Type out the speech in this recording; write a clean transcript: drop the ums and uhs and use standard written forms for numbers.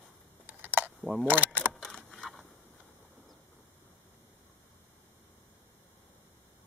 One more.